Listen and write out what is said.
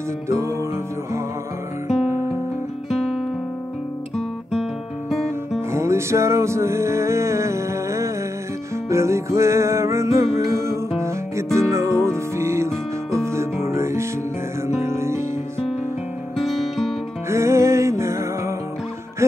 The door of your heart. Only shadows ahead, barely clearing the roof. Get to know the feeling of liberation and release. Hey now.